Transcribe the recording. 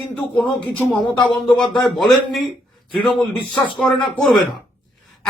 কিন্তু কোনো কিছু মমতা বন্দ্যোপাধ্যায় বলেননি, তৃণমূল বিশ্বাস করে না, করবে না।